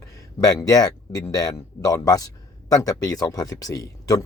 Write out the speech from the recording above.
แบ่งแยกดินแดนดอนบัสตั้งแต่ปี 2014 จน